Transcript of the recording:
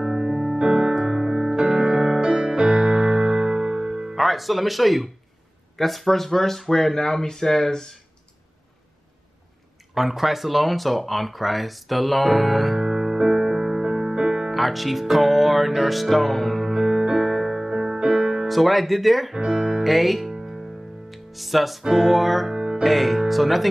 All right, so let me show you. That's the first verse where Naomi says, on Christ alone. So on Christ alone, our chief cornerstone. So what I did there, A, sus4, A. So nothing